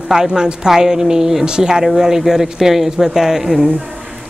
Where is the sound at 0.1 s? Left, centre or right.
Centre.